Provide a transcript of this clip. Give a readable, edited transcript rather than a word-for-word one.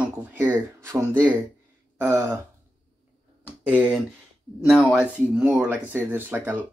Chunk of hair from there. And now I see more. Like I said, there's like a